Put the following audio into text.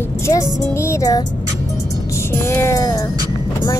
Just need a chill. My